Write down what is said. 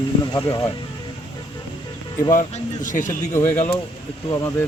বিভিন্নভাবে হয়। এবার শেষের দিকে হয়ে গেল একটু আমাদের।